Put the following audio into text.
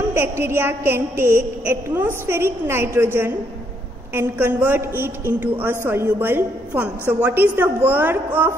Bacteria can take atmospheric nitrogen and convert it into a soluble form. So what is the work of